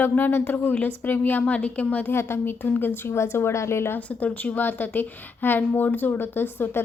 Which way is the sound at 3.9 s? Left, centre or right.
Left.